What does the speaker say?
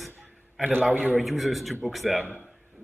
and allow your users to book them.